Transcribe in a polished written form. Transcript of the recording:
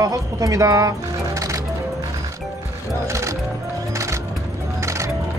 하우스포터입니다.